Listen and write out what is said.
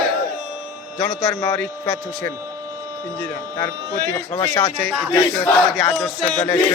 জনতার mayor Ifat Hossain engineer, তার প্রতি ভালোবাসা আছে এই জাতীয়তাবাদী আদর্শ দলের।